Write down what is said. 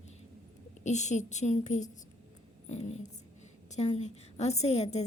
İş için Can Asya'da.